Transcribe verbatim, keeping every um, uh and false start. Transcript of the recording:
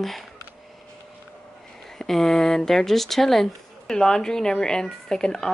And they're just chilling. Laundry never ends. It's like an